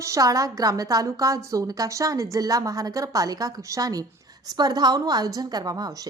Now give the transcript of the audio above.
શાળા, ગ્રામ્ય તાલુકા, ઝોન કક્ષા અને જિલ્લા, મહાનગરપાલિકા કક્ષાની સ્પર્ધાઓનું આયોજન કરવામાં આવશે.